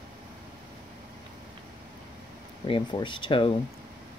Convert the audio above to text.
Reinforced toe.